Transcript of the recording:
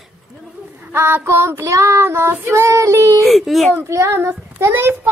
А cumpleaños feliz. Ні. Cumpleaños. Це не.